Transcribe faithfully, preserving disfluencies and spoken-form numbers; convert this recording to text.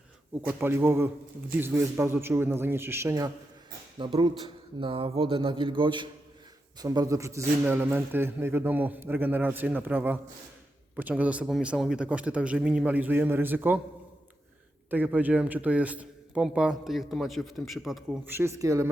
Układ paliwowy w dieslu jest bardzo czuły na zanieczyszczenia, na brud, na wodę, na wilgoć. Są bardzo precyzyjne elementy, no i wiadomo, regeneracja, naprawa pociąga za sobą niesamowite koszty, także minimalizujemy ryzyko. Tak jak powiedziałem, czy to jest pompa, tak jak to macie w tym przypadku, wszystkie elementy.